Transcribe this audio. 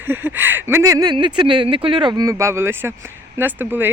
Ми не цими не кольоровими бавилися. У нас то були.